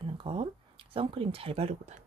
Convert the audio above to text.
거. 선크림 잘 바르고 다녀.